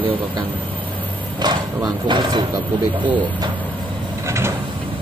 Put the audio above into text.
เร็วกว่ากัน ระหว่างโคมัตสึกับโคเบโก้